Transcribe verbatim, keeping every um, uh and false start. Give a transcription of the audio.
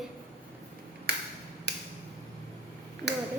ನೋಡಿ.